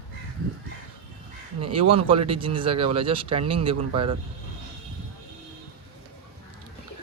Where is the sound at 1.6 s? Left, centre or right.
Centre.